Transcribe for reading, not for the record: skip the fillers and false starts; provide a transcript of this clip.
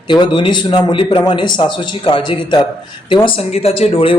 तेव्हा दोन्ही सुना मुलीप्रमाणे सासूची काळजी घेतात. तेव्हा संगीताचे डोळे.